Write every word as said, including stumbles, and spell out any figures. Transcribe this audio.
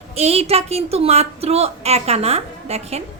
এইটা কিন্তু মাত্র এক আনা, দেখেন।